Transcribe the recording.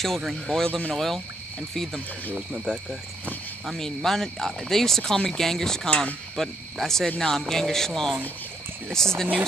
Children, boil them in oil, and feed them. Where's my backpack? I mean, mine, they used to call me Genghis Khan, but I said, nah, I'm Genghis Shlong. This is the new